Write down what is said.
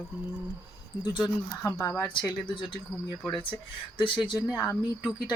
দুজন বাবার ছেলে দুজনে ঘুমিয়ে পড়েছে, তো সেই জন্যে আমি টুকিটাকি।